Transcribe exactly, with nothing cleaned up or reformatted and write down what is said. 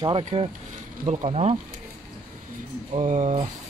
المشاركة بالقناة. آه.